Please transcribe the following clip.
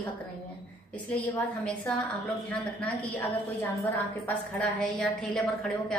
हक नहीं है। इसलिए ये बात हमेशा आप लोग ध्यान रखना कि अगर कोई जानवर आपके पास खड़ा है या ठेले पर खड़े होकर।